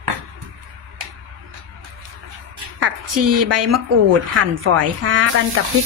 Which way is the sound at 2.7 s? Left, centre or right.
Right.